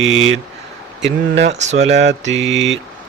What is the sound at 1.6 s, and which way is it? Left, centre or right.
Mantra, right.